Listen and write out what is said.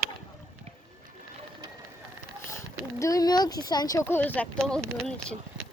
Duymuyor ki sen çok uzakta olduğun için.